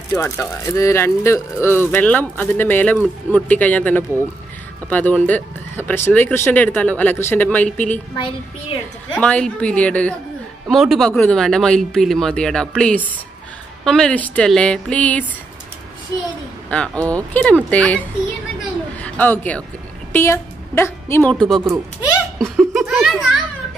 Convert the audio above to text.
കേട്ടോ. ഇത് രണ്ട് വെള്ളം അതിന്റെ മേലെ മുട്ടിക്കഴിഞ്ഞാൽ തന്നെ പോവും. അപ്പം അതുകൊണ്ട് പ്രശ്നം കൃഷ്ണന്റെ എടുത്താലോ? അല്ല, കൃഷ്ണന്റെ മയിൽപ്പീലി, മയിൽപ്പീലി എടു. മോട്ടു പക്രു ഒന്നും വേണ്ട, മയിൽപ്പീലി മതിയടാ പ്ലീസ്. അമ്മയുടെ ഇഷ്ടല്ലേ, പ്ലീസ്. ആ ഓക്കെ മുത്തേ, ഓക്കെ ഓക്കെ. ടിയ ഡാ, നീ മോട്ടു പക്രു.